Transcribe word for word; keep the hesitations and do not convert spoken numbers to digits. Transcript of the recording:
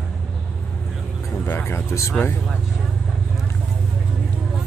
Come back out this way.